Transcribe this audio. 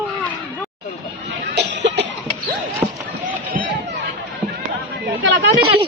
चला जाऊ दे.